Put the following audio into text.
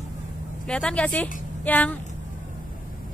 Kelihatan nggak sih? Yang